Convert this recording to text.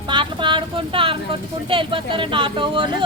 పాటలు పాడుకుంటూ ఆరం కొట్టుకుంటూ వెళ్ళిపోతారండి ఆటో వాళ్ళు.